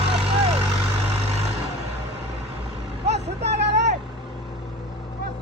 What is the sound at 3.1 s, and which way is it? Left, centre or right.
Vehicle, right.